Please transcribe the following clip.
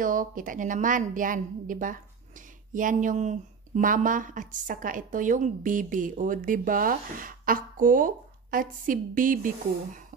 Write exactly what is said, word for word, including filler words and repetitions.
Kita nyo naman, yan, di ba? Yan yung mama at saka ito yung bibi. O, di ba? Ako at si bibi ko.